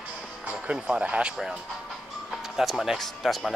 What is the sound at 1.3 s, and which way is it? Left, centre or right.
Speech, centre.